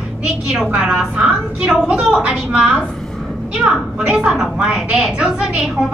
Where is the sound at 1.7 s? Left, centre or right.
Centre.